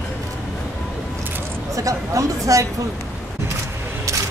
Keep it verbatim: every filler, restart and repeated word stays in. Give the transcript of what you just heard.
So come, come to the side full.